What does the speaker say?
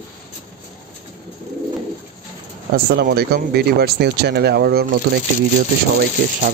আসসালামু আলাইকুম, BD birds news চ্যানেলে আবারও নতুন একটি ভিডিওতে সবাইকে স্বাগত।